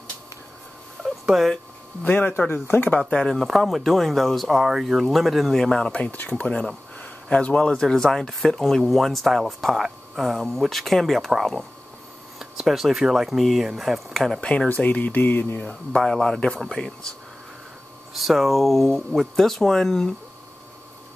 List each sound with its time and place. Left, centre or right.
1.0 s cat: centre
2.0 s speech: left
3.0 s speech: centre
3.3 s speech: centre
14.4 s speech: centre
14.7 s speech: left
15.9 s speech: centre
18.1 s speech: centre